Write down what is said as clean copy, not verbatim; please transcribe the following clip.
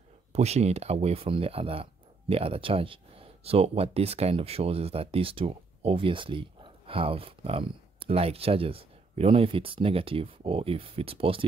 pushing it away from the other charge. So what this kind of shows is that these two obviously have like charges. We don't know if it's negative or if it's positive.